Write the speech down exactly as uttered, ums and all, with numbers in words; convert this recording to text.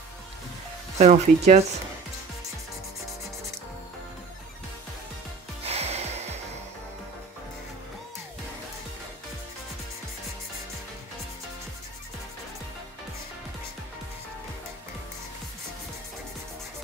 Après, il en fait quatre.